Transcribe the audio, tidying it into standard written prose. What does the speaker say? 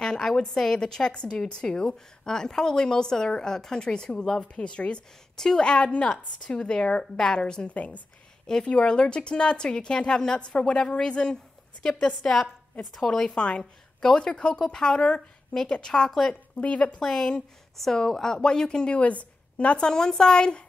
And I would say the Czechs do too, and probably most other countries who love pastries, to add nuts to their batters and things. If you are allergic to nuts or you can't have nuts for whatever reason, skip this step. It's totally fine. Go with your cocoa powder, make it chocolate, leave it plain. So what you can do is nuts on one side,